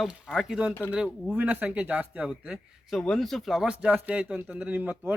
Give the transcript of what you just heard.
ಹಾಕಿದ್ದು ಅಂತಂದರೆ ಹೂವಿನ ಸಂಖ್ಯೆ ಜಾಸ್ತಿ ಆಗುತ್ತೆ. So once flowers ಜಾಸ್ತಿ ಆಯಿತು ಅಂತಂದರೆ ನಿಮ್ಮ ತೋಟ.